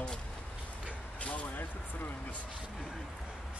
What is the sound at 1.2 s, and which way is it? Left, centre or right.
Speech, left.